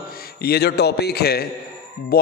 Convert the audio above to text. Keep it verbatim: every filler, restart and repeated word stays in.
ये जो टॉपिक है।